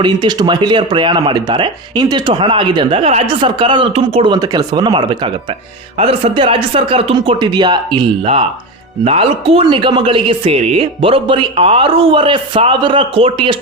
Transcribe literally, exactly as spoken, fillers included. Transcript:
ಇಂತಿಷ್ಟು ಮಹಿಳೆಯರು ಪ್ರಯಾಣ ಮಾಡಿದ್ದಾರೆ, ಇಂತಿಷ್ಟು ಹಣ ಆಗಿದೆ ಅಂದಾಗ ರಾಜ್ಯ ಸರ್ಕಾರ ಅದನ್ನು ತುಂಬಿಕೊಡುವಂಥ ಕೆಲಸವನ್ನು ಮಾಡಬೇಕಾಗತ್ತೆ. ಆದರೆ ಸದ್ಯ ರಾಜ್ಯ ಸರ್ಕಾರ ತುಂಬಿಕೊಟ್ಟಿದೆಯಾ? ಇಲ್ಲ. ನಾಲ್ಕು ನಿಗಮಗಳಿಗೆ ಸೇರಿ ಬರೋಬ್ಬರಿ ಆರೂವರೆ ಸಾವಿರ ಕೋಟಿಯಷ್ಟು.